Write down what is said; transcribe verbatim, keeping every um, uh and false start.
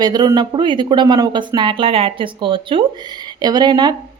Weather ఉన్నప్పుడు ఇది కూడా మనం ఒక స్నాక్ లాగా యాడ్ చేసుకోవచ్చు. ఎవరైనా.